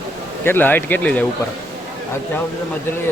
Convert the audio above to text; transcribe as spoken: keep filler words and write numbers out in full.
કેટલા હાઈટ કેટલી જાય ઉપર? આ ત્યાં સુધી મધ્ય.